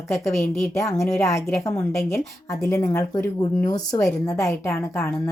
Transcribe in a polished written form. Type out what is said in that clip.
ക്കൊക്കെ വേണ്ടിയിട്ട് അങ്ങനെ ഒരു ആഗ്രഹമുണ്ടെങ്കിൽ അതിൽ നിങ്ങൾക്കൊരു ഗുഡ് ന്യൂസ് വരുന്നതായിട്ടാണ് കാണുന്നത്.